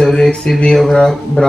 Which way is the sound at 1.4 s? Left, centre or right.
Left.